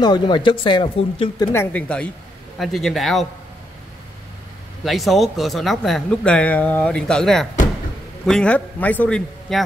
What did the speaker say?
Thôi nhưng mà chất xe là full chứ tính năng tiền tỷ. Anh chị nhìn đã không? Lấy số, cửa sổ nóc nè, nút đề điện tử nè, nguyên hết, máy số rin nha.